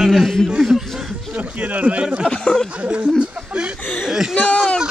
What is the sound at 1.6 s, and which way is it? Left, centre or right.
Speech, right.